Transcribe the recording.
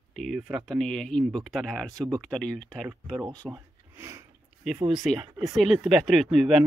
Det är ju för att den är inbuktad här så buktar det ut här uppe då. Så vi får väl se. Det ser lite bättre ut nu än